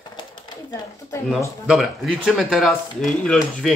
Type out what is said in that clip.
I tak, tutaj można. No, dobra, liczymy teraz ilość dźwięków.